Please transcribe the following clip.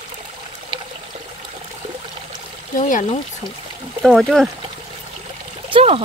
Giống nhà nông chủ. To chứ. Chứ.